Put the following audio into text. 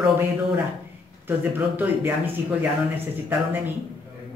Proveedora. Entonces de pronto ya mis hijos ya no necesitaron de mí.